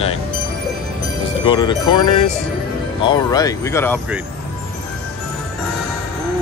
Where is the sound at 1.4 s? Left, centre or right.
Centre.